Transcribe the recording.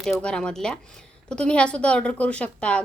देवघरामधल्या. तर तुम्ही ह्यासुद्धा ऑर्डर करू शकता.